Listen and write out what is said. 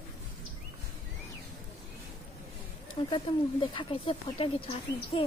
उनका तो मुंह देखा कैसे फोटो खिंचवात हे।